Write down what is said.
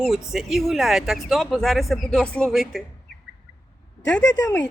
І гуляє. Так, стоп, бо зараз я буду вас ловити. Да-да-да, мої.